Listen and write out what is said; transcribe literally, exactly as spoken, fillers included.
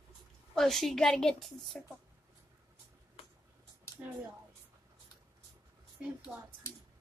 Oh, so you gotta get to the circle. I realize. We have a lot of time.